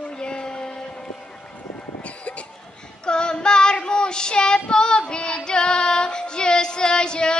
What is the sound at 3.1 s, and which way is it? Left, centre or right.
Child singing, left.